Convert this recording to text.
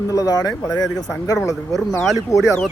എന്നുള്ളതാണ് വളരെയധികം സങ്കടമുള്ളത്. വെറും 4 കോടി.